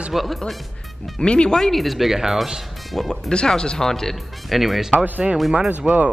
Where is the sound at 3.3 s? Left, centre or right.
Left.